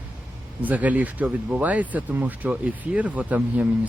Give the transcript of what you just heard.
Взагалі, що відбувається, тому що ефір, от там є мені.